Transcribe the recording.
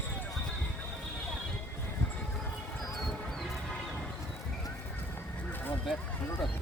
আমার ব্যাগ ছোটটা।